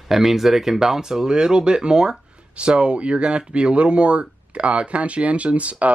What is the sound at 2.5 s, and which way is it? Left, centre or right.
Speech, right.